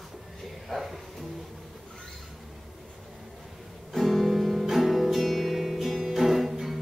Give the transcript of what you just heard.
โอเคครับ